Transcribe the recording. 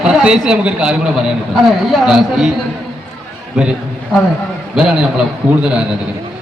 പ്രത്യേകിച്ച് നമുക്കൊരു കാര്യം കൂടെ പറയാനുണ്ട്. അതെ, ഈ ഇവരാണ് നമ്മളെ കൂടുതൽ ആരാധകർ.